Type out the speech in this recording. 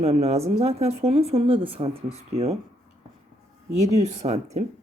Lazım. Zaten sorunun sonunda da santim istiyor. 700 santim.